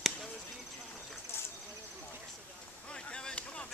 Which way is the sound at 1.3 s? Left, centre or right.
Left.